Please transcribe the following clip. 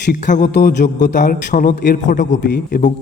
শিক্ষাগত যোগ্যতার সনদ এর ফটোকপি এবং।